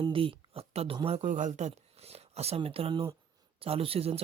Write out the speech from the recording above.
नंदी आत्ता धुमाकूळ घालतात असा मित्रांनो चालू सीझनचा.